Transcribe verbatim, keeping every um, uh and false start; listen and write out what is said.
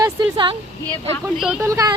असतील सांग? एकूण टोटल काय?